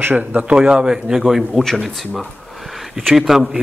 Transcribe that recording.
Da to jave njegovim učenicima. I čitam.